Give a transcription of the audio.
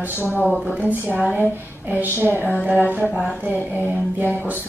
Il suo nuovo potenziale esce dall'altra parte e viene costruito.